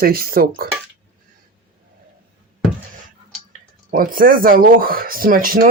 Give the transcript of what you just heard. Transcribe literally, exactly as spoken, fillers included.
Цей сок. Оце залог смачної.